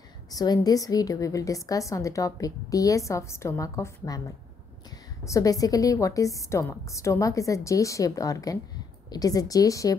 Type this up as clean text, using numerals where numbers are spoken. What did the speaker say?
So in this video we will discuss on the topic DS of stomach of mammal. So basically, what is stomach? Stomach is a J-shaped organ. It is a J-shaped